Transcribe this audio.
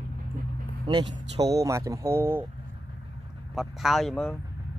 នេះឈោមកចំហផាត់ផើយមើល។